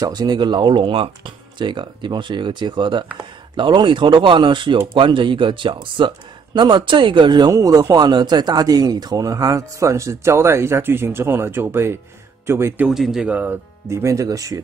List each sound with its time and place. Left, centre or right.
0.0 s speech: right
7.4 s speech: right
7.9 s speech: right
12.8 s speech: centre
13.3 s speech: right
13.8 s speech: right